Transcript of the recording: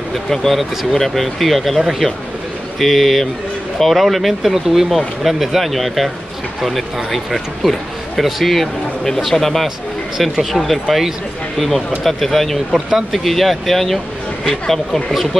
Del Plan Cuadrante de Seguridad Preventiva acá en la región. Favorablemente no tuvimos grandes daños acá, ¿cierto?, en esta infraestructura, pero sí en la zona más centro-sur del país tuvimos bastantes daños importantes que ya este año estamos con presupuesto.